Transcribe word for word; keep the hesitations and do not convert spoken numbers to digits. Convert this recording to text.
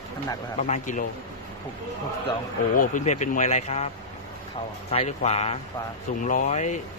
น้ำหนักแล้วครับ ประมาณกี่โล หกหกสอง โอ้โหพื้นเพเป็นมวยอะไรครับ เข่า ซ้ายหรือขวา ขวา สูงร้อย